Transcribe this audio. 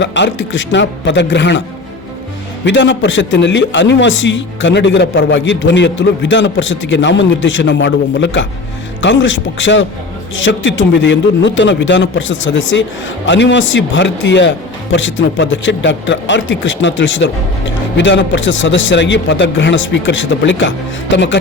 ಆರತಿ ಕೃಷ್ಣ ಪದಗ್ರಹಣ. ವಿಧಾನ ಪರಿಷತ್ತಿನಲ್ಲಿ ಅನಿವಾಸಿ ಕನ್ನಡಿಗರ ಪರವಾಗಿ ಧ್ವನಿ ಎತ್ತಲು ವಿಧಾನ ಪರಿಷತ್ತಿಗೆ ನಾಮನಿರ್ದೇಶನ ಮಾಡುವ ಮೂಲಕ ಕಾಂಗ್ರೆಸ್ ಪಕ್ಷ ಶಕ್ತಿ ತುಂಬಿದೆ ಎಂದು ನೂತನ ವಿಧಾನ ಪರಿಷತ್ ಸದಸ್ಯೆ, ಅನಿವಾಸಿ ಭಾರತೀಯ ಪರಿಷತ್ತಿನ ಉಪಾಧ್ಯಕ್ಷೆ ಡಾಕ್ಟರ್ ಆರತಿ ಕೃಷ್ಣ ತಿಳಿಸಿದರು. ವಿಧಾನ ಪರಿಷತ್ ಸದಸ್ಯರಾಗಿ ಪದಗ್ರಹಣ ಸ್ವೀಕರಿಸಿದ ಬಳಿಕ ತಮ್ಮ.